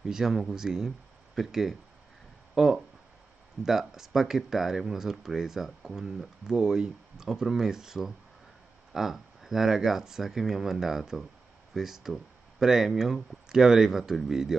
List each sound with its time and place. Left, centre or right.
0.0 s speech: centre